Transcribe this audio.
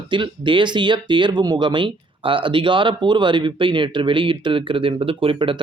தேசிய தேர்வு முகமை அதிகாரப்பூர்வ அறிவிப்பை நேற்று வெளியிட்டிருக்கிறது என்பது குறிப்பிடத்தக்கது.